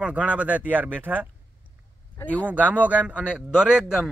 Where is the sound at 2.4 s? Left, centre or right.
Right.